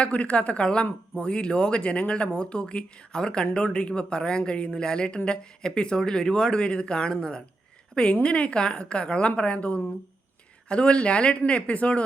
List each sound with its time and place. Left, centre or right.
0.0 s speech: left